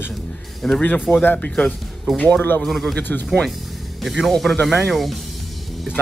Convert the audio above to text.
And the reason for that, because the water level is going to go get to this point. If you don't open up the manual, it's not.